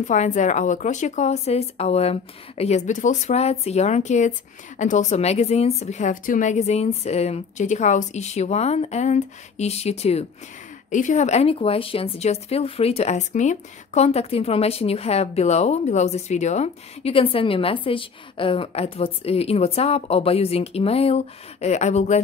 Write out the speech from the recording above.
Find there our crochet courses, our yes, beautiful threads, yarn kits, and also magazines. We have two magazines, JD House issue 1 and issue 2. If you have any questions, just feel free to ask me. Contact information you have below this video. You can send me a message in WhatsApp or by using email. I will gladly